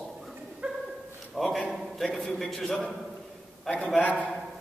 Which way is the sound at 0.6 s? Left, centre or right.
Centre.